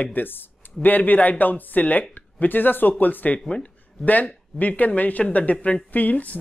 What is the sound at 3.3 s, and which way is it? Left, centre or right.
Speech, centre.